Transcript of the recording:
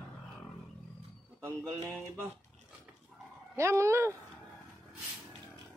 Matanggal na yung iba. Yan mo na.